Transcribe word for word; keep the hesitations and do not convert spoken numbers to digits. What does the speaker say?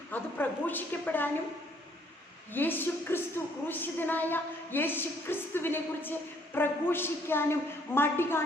അത് പ്രഘോഷിക്കപ്പെടാനും യേശു ക്രിസ്തു, ക്രൂശിതനായ യേശു ക്രിസ്തുവിനെ കുറിച്ച് പ്രഘോഷിക്കാനും മടി.